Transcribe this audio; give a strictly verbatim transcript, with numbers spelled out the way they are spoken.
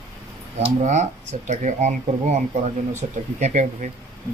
তো আমরা সেটটাকে অন করব। অন করার জন্য সেটটা কি কেঁপে উঠবে।